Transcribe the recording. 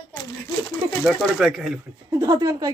दतोर कह कहल। दांतन।